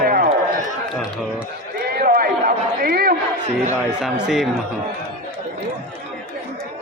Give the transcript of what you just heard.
โอ้โห 430 430